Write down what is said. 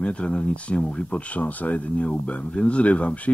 Trener nic nie mówi, potrząsa jedynie łbem, więc zrywam się.